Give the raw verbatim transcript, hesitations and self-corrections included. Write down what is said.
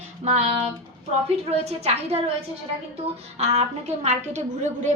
Profit রয়েছে, চাহিদা রয়েছে, সেটা কিন্তু আপনাকে মার্কেটে ঘুরে ঘুরে।